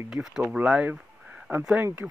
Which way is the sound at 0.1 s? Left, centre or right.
Centre.